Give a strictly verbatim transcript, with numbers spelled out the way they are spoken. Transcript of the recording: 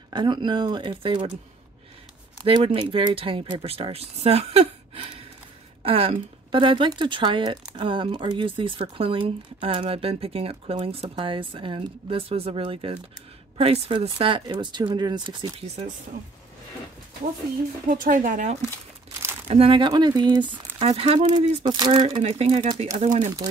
I don't know if they would, they would make very tiny paper stars. So, um, but I'd like to try it, um, or use these for quilling. Um, I've been picking up quilling supplies, and this was a really good price for the set. It was two hundred and sixty pieces, so we'll see. We'll try that out. And then I got one of these. I've had one of these before, and I think I got the other one in blue.